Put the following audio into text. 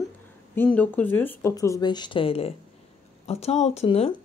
1935 TL. Ata altını.